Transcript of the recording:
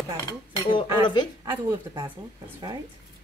Basil. So all of it? Add all of the basil, that's right.